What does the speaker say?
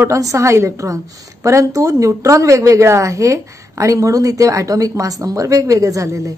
Proton, 6 electron, परंतु neutron वेगवेगळा आहे आणि म्हणून इथे atomic mass number वेगवेगळे झालेले.